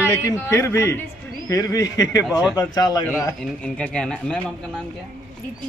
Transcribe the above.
लेकिन फिर भी बहुत अच्छा लग रहा है। इनका कहना है। मैम आपका नाम क्या है?